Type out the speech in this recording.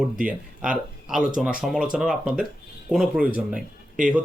দিয়েন। আর আলোচনা সমালোচনার আপনাদের কোনো প্রয়োজন নাই। এই।